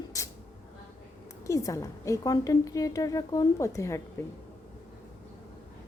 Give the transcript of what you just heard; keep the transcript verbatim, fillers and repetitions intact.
কি জ্বালা, এই কন্টেন্ট ক্রিয়েটররা কোন পথে হাঁটবে?